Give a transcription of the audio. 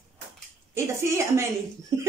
إيه ده، في إيه يا أماني؟